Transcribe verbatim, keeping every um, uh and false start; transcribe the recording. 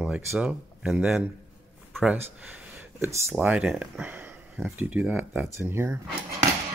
Like so, and then press it, slide in. After you do that, that's in here.